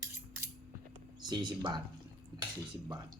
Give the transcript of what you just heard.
40 บาท 40 บาท